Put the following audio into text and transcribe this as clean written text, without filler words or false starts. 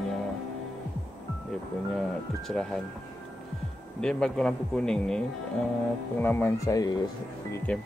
Dia punya kecerahan. Dia bagus lampu kuning ni, pengalaman saya pergi camping.